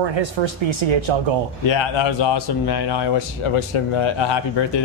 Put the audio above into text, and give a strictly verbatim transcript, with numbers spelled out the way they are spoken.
His first B C H L goal. Yeah, that was awesome, man. I wish I wished him a, a happy birthday.